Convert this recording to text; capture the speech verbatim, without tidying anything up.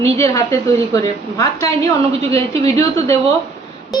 নিজের হাতে তৈরি করে। ভাত খাইনি, অন্য কিছু খেয়েছি, ভিডিও তো দেবো।